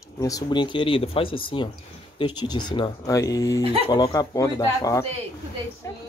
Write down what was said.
Minha sobrinha querida, faz assim, ó. Deixa eu te ensinar. Aí, coloca a ponta da faca. Com o dedinho.